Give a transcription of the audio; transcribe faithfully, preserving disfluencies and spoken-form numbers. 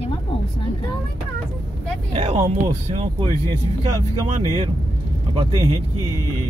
Tem uma bolsa lá em casa. Então lá em casa, bebê. É, um almocinho, uma coisinha assim, fica, fica maneiro. Agora tem gente que...